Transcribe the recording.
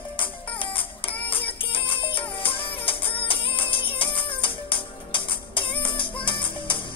(no speech)